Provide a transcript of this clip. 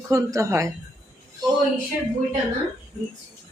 তো হয়। ও ইসের বইটা না?